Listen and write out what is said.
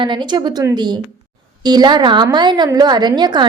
చెబుతుంది. ఇలా రామాయణంలో అరణ్యకాండ.